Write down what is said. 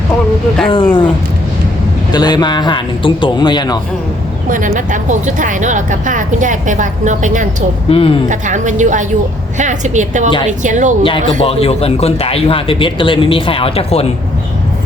คนคือกัน เออ ก็เลยมาหาหนึ่งตรงๆเนาะยายเนาะ อืม เมื่อนั้นมาตามโค้งสุดท้ายเนาะแล้วก็พาคุณยายไปวัดเนาะไปงานศพ อืม ก็ถามกันอยู่อายุ51แต่ว่าบ่ได้เขียนลง ยายก็บอกอยู่กันคนตายอยู่51ก็เลยไม่มีใครเอาจักคน